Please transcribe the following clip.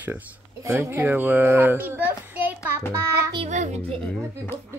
Thank you, Happy birthday, Papa. Happy birthday.